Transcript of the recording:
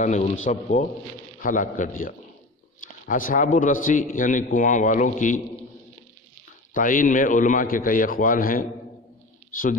ने उन सब को हलाक कर दिया। असहाबुर रस्सी यानी कुआं वालों की तायीन में उलमा के कई अक़वाल हैं।